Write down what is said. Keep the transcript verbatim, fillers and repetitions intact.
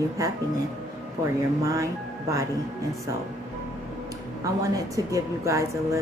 You happiness for your mind, body, and soul. I wanted to give you guys a little